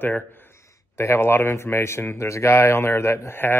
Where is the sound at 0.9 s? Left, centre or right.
Left.